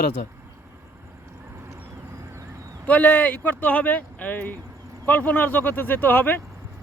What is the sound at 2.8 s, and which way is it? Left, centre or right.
Speech, centre.